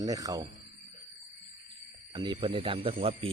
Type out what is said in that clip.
ได้เขา อันนี้เพิ่นได้ดำแต่หัวปี